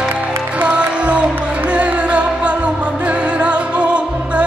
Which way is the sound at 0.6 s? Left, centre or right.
Right.